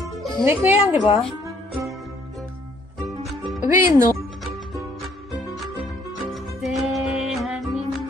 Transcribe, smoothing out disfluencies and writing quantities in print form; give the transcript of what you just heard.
Hindi ko yan, di ba? We know.